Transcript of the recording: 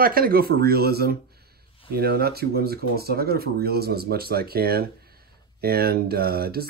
I kind of go for realism, you know, not too whimsical and stuff. I go for realism as much as I can, and just